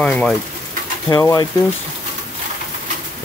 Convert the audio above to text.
Like pale like this.